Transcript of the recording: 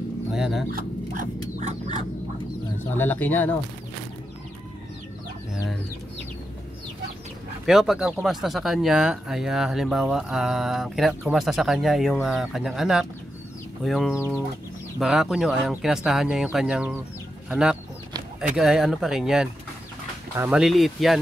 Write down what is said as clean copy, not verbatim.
Ayan ha. Ayan, so ang lalaki niya, no. Ayan. Pero pag ang kumasta sa kanya ay halimbawa kumasta sa kanya yung kanyang anak o yung barako nyo ay ang kinastahan niya yung kanyang anak ay ano pa rin yan. Maliliit yan.